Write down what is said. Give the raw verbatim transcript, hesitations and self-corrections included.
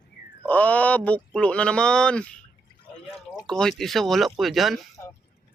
Ah, buklo na naman. Ayan oh. Kahit isa wala, kuya dyan.